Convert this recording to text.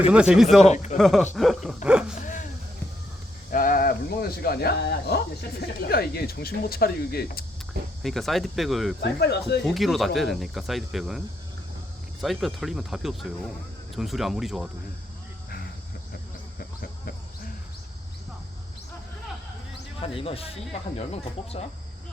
존나 재밌어. 야야야, 물 먹는 시간이야? 어? 야, 야, 시작해, 새끼가 이게 정신 못 차리고 이게. 그러니까 사이드백을 빨리빨리 왔어야지, 고기로 다 떼야 된다니까. 사이드백은 사이드백 털리면 답이 없어요. 전술이 아무리 좋아도. 한 인원 씨발 한 10명 더 뽑자.